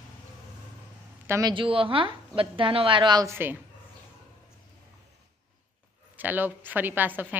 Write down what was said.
તમે જુઓ, હા, બધાનો વારો આવશે. ચાલો, ફરી પાછો.